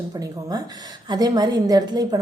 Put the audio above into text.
பண்ணிக்கோங்க. அதே மாதிரி இந்த இடத்துல இப்போ.